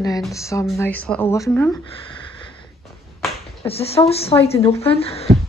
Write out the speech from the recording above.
And then some nice little living room. Is this all sliding open?